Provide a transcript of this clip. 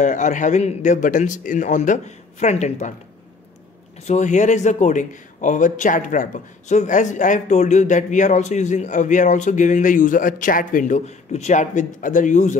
are having their buttons in on the front end part. So here is the coding of a ChatWrapper. So as I have told you that we are also using we are also giving the user a chat window to chat with other user.